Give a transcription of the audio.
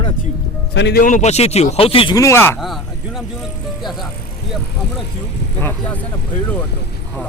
થયું. શનિદેવનું પછી થયું, સૌથી જૂનું આ. હા, જૂનામાં જૂનો ઇતિહાસ આ. એ હમણાં થયું કે ત્યાં છે ને ભયડો હતો.